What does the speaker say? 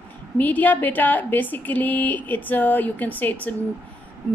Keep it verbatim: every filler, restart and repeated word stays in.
Media beta, basically it's a, you can say it's a.